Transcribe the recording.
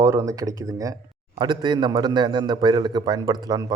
Power வந்து கிடைக்குதுங்க. அடுத்து இந்த மருந்தை எந்தெந்த பயிர்களுக்கு பயன்படுத்தலாம்னு.